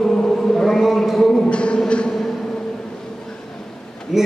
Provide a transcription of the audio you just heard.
Роман Тхорук.